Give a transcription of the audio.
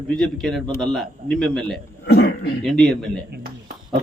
BJP candidate ಬಂದಲ್ಲ, ನಿಮ್ಮ MLA, NDA MLA.